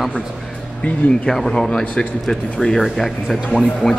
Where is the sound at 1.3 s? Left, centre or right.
Centre.